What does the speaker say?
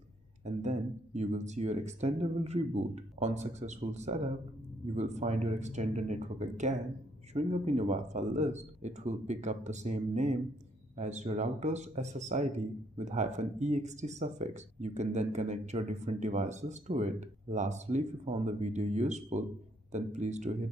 And then you will see your extender will reboot. On successful setup, you will find your extender network again showing up in your Wi-Fi list. It will pick up the same name as your router's SSID with -ext suffix. You can then connect your different devices to it. Lastly, if you found the video useful, then please do hit